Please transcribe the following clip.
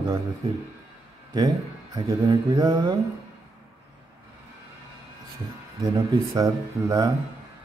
Es decir, que hay que tener cuidado de no pisar la.